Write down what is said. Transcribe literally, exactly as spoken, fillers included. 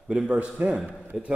But in verse ten, it tells